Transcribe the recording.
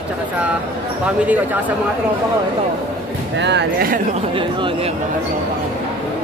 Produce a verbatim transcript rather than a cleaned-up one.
Tsaka sa family ko, tsaka sa mga tropa ko. Ito. Ayan, ayan, mga nanonood, ayan, mga tropa ko.